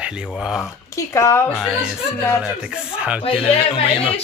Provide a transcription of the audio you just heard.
حليوه. كيكا. يا سيدي الله يعطيك الصحة ديال الاميمة.